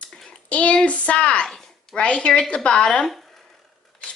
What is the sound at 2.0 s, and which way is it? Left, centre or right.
A woman's voice, left.